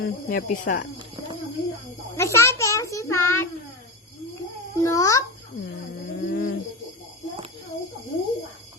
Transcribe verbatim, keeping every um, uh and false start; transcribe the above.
แมวปีศาจ ไม่ใช่แมวสีฟ้า นก อืม